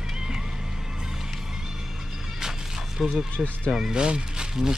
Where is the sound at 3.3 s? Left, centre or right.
Left.